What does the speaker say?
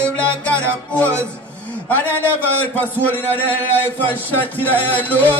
Live like God oppose. And I never help a soul in their life and shot it I know.